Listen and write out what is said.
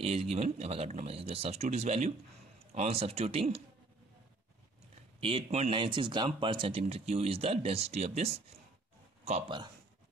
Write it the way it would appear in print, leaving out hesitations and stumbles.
A is given, Avogadro number. Just substitute this value. On substituting, 8.96 gram per centimeter cube is the density of this copper.